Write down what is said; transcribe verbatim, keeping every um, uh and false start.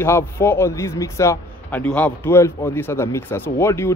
Have four on this mixer and you have twelve on this other mixer. So what do you